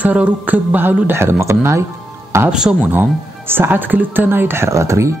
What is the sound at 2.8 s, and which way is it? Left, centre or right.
Speech, right.